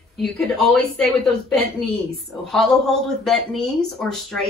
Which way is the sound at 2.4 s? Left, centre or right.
Centre.